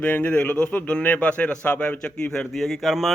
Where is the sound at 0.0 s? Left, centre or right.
Left.